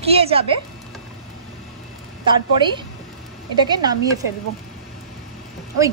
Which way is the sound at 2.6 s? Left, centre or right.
Centre.